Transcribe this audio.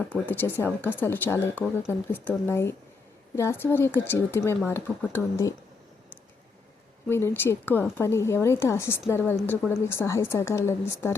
పూర్తి చేసే అవకాశాలు చాలా ఎక్కువగా కనిపిస్తున్నాయి. రాశి వారి యొక్క జీవితమే మారిపోతుంది. మీ నుంచి ఎక్కువ పని ఎవరైతే ఆశిస్తున్నారో వారందరూ కూడా మీకు సహాయ సహకారాలు అందిస్తారు.